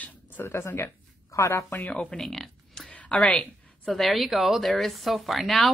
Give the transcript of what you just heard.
So it doesn't get caught up when you're opening it. All right, so there you go. There is so far. Now